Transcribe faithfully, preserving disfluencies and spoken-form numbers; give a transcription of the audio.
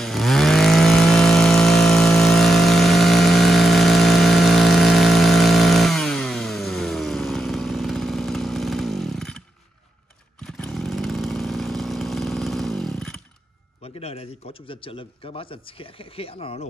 Vâng, cái đời này thì có trục giật trợ lực, các bác giật khẽ khẽ khẽ là nó nổ.